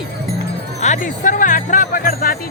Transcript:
आदी सर्व 18 पगड जाती.